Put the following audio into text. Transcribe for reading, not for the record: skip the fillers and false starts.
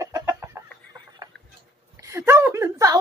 Tawa ng tawa.